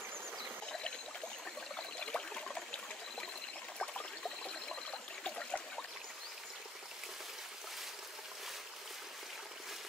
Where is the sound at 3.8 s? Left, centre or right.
Left.